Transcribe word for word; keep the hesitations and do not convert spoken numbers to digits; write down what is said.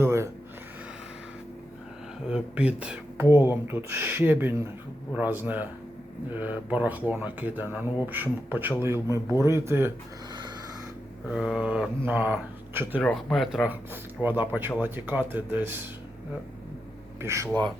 Е, Під полом тут щебінь, разне е, барахло накидано. Ну, в общем, почали ми бурити. Е, На чотирьох метрах вода почала тікати, десь е, пішла.